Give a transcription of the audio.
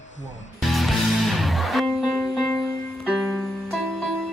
One.